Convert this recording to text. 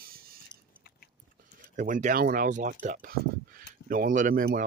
It went down when I was locked up. No one let him in when I